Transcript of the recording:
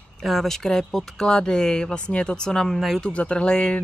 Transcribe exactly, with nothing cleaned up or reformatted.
Veškeré podklady, vlastně to, co nám na YouTube zatrhli.